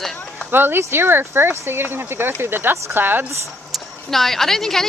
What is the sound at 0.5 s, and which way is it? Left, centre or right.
Speech, right.